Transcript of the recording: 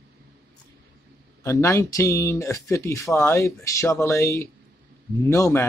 A 1955 Chevrolet Nomad.